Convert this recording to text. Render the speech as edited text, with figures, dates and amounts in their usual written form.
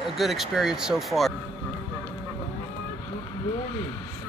A good experience so far. Good morning.